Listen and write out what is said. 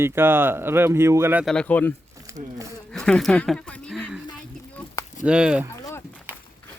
นี่ก็เริ่มหิวกันแล้วแต่ละคน ค่อยมีน้ำมีในกินอยู่ เออ เอาโลด